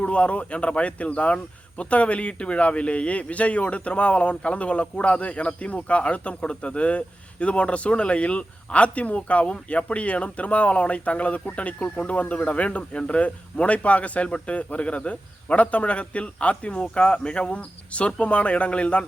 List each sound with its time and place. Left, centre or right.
0.0 s speech: left